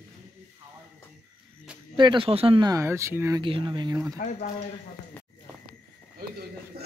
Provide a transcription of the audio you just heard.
তো এটা শ্মশান না, ছিল না কিছু না, ব্যাঙের মাথা।